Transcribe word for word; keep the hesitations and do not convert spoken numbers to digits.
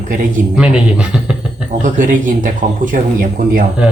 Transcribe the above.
เคยได้ยินไหม ไม่ได้ยิน อ๋อก็คือได้ยินแต่ของผู้ช่วยลุงเอี่ยมคนเดียว